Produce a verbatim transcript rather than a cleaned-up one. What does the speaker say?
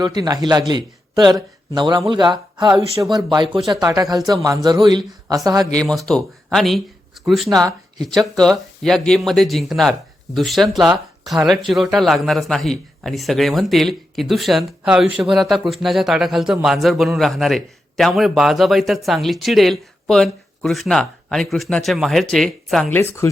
चिरोटी नाही लागली तर नवरा मुलगा हा आयुष्यभर बायकोच्या ताटाखालचं मांजर होईल असा हा गेम असतो आणि कृष्णा ही चक्क या गेममध्ये जिंकणार. दुष्यंतला खारट चिरोटा लागणारच नाही आणि सगळे म्हणतील की दुष्यंत हा आयुष्यभर आता कृष्णाच्या ताटाखालचं मांजर बनून राहणार आहे. त्यामुळे बाजाबाई तर चांगली चिडेल, पण कृष्णा आणि कृष्णाचे माहेरचे चांगलेच खुश.